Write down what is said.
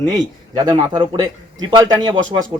নেই, যাদের মাথার উপরে ত্রিপাল টানিয়ে বসবাস করতে।